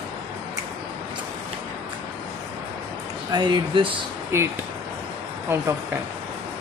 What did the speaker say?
I rate this 8 out of 10.